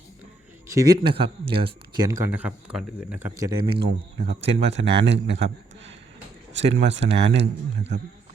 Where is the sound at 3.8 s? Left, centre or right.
Right.